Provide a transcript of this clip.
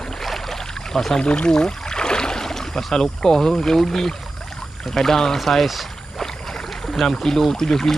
Pasang bubu, pasang lokoh tu ikan ubi. Kadang-kadang saiz 6 kilo, 7 kilo.